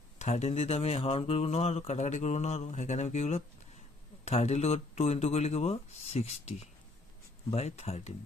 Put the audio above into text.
13 দি আমি হৰণ কৰিব নোৱাৰোঁ, কাটাকাটি কৰিব নোৱাৰোঁ। সেইকাৰণে আমি কি কৰিলোঁ? 30ৰ লগত 2 ইণ্টু কৰিলে কি হ'ব? 60 বাই 13।